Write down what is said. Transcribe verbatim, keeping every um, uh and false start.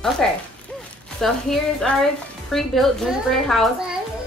Okay, so here's our pre-built gingerbread house.